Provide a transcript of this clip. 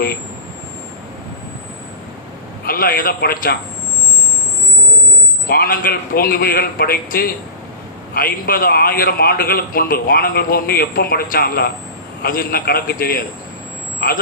அல்லாஹ் எதை படைத்தான்? வானங்கள் பூமிகள் படைத்து 50,000 ஆண்டுகளுக்கு முன்பு வானங்கள் பூமி எப்போ படைத்தான் அல்லாஹ்? அது இன்னும் கணக்கு தெரியாது. அது.